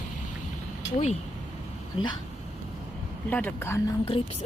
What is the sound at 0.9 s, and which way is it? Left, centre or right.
Speech, left.